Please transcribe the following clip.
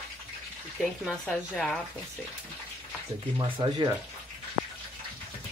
E tem que massagear a panceta. Tem que massagear.